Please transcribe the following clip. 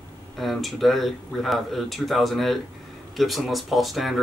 And today we have a 2008 Gibson Les Paul Standard.